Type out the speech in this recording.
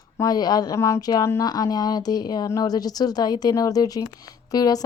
आमचे अण्णा आणि ते नवरदेवची चुलता इथे नवरदेवची पिवळ्या.